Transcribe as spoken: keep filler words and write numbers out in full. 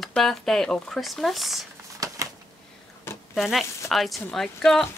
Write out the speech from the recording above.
Birthday or Christmas. The next item I got